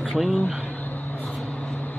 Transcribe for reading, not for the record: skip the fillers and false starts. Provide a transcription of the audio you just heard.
Clean.